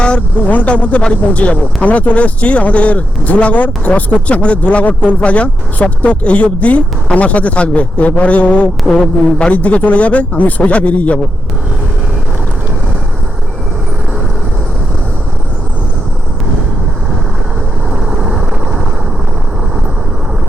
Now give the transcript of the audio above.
আর 2 ঘন্টার মধ্যে বাড়ি পৌঁছে যাব। আমরা চলে এসেছি আমাদের ধুলাগড়, ক্রস করছি আমাদের ধুলাগড় টোল প্লাজা। সপ্তক এই অবধি আমার সাথে থাকবে, এরপরে ও বাড়ির দিকে চলে যাবে, আমি সোজা বেরিয়ে যাব।